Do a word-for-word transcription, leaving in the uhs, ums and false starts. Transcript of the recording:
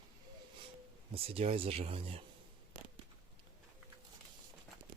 На C D I зажигание.